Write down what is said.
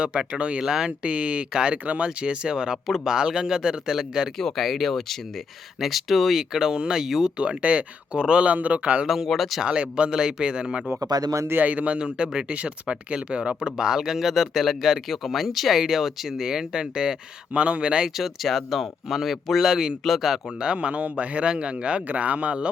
పెట్టడం ఇలాంటి కార్యక్రమాలు చేసేవారు. అప్పుడు బాలగంగాధర తిలక్ గారికి ఒక ఐడియా వచ్చింది. నెక్స్ట్ ఇక్కడ ఉన్న యూత్ అంటే కుర్రోళ్ళందరూ కలవడం కూడా చాలా ఇబ్బందులు అయిపోయేదనమాట. ఒక 10 మంది, 5 మంది ఉంటే బ్రిటిషర్స్ పట్టుకెళ్ళిపోయేవారు. అప్పుడు బాలగంగాధర్ తిలక్ గారికి ఒక మంచి ఐడియా వచ్చింది. ఏంటంటే మనం వినాయక చవితి చేద్దాం. మనం ఎప్పుడులాగా ఇంట్లో కాకుండా మనం బహిరంగంగా గ్రామాల్లో.